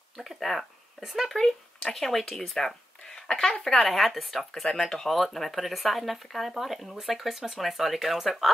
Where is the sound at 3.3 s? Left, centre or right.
Left.